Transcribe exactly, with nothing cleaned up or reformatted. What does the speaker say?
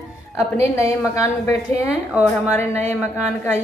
अपने नए मकान में बैठे हैं और हमारे नए मकान का।